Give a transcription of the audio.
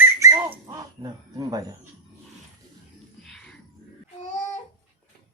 না, তুমি বাজা।